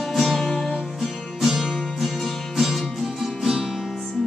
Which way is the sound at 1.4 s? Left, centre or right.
Centre.